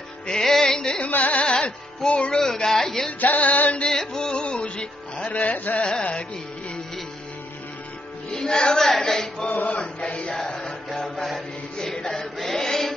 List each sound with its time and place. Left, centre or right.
0.3 s music: centre
1.0 s carnatic music: left
1.4 s music: left
2.4 s speech: centre
3.2 s carnatic music: left
3.9 s music: centre
5.4 s carnatic music: left
8.3 s music: left
9.0 s chant: centre
9.5 s chant: left
11.8 s chant: centre